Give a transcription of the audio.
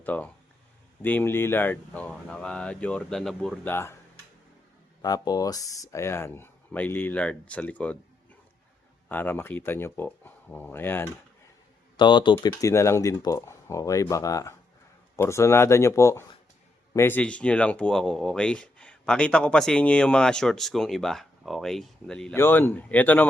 Ito. Dame Lillard. Oh, naka Jordan na burda. Tapos, ayan, may Lillard sa likod. Para makita nyo po. Oh, ayan. Ito, 250 na lang din po. Okay, baka kursonada nyo po. Message nyo lang po ako, okay? Pakita ko pa sa inyo yung mga shorts kong iba. Okay? Dali lang. Yun, ito naman.